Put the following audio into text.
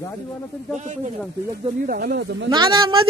गाडीवाला तरी जास्त पैसे सांगतो. एक जण इकडं आला होता. ना ना मध्ये.